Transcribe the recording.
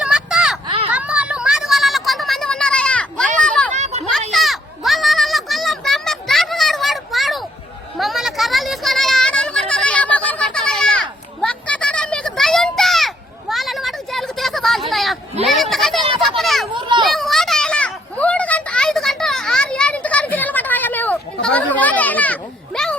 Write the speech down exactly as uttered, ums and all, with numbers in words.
మొత్తం కమ్మోళ్ళు, మాదిగోళ్ళలో కొంతమంది ఉన్నారయ్యా. గొల్లాలు మొత్తం గొల్లాలలో గొల్లం బ్రహ్మ డాక్టర్ గారు వాడు వాడు మమ్మల్ని కర్రలు తీసుకొని ఆడాలు కొడతారయ్యా, మగవాళ్ళు కొడతారయ్యా. ఒక్కతడ మీకు దయ ఉంటే వాళ్ళని మటుకు జైలుకు తీసుకోవాల్సిందయ్యా. మేము ఇంతకంటే ఏం చెప్పలేం. మేము ఓటేయాలా? మూడు గంట, ఐదు గంటలు, ఆరు, ఏడింటి కాడ నుంచి నిలబడ్డామయ్యా మేము. ఇంతవరకు ఓటేయాలా? మేము.